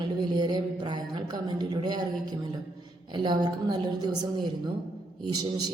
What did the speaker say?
വിലയേറിയ അഭിപ്രായങ്ങൾ കമൻറ്റിലൂടെ അറിയിക്കുമല്ലോ. എല്ലാവർക്കും നല്ലൊരു ദിവസം നേരുന്നു. ഈശോ.